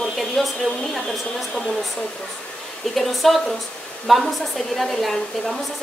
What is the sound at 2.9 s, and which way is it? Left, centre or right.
A woman's voice, centre.